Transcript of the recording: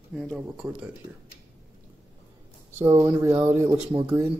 And I'll record that here. So in reality, it looks more green.